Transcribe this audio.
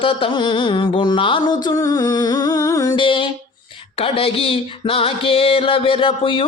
సతతంబు నానుచుండే కడగి నాకేల వెరపుయు.